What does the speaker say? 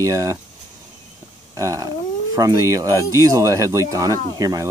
the diesel that had leaked on it. You hear my